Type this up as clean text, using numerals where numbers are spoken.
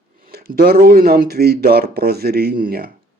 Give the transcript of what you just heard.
Даруй нам твій дар прозріння.